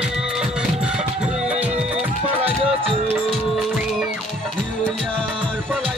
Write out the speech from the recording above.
New Year.